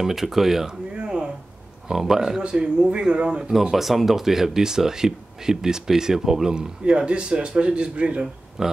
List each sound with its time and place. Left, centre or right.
0.0 s speech: centre
0.9 s a sound: centre
1.9 s speech: centre
3.7 s speech: centre; by 8.3 s right
8.6 s speech: centre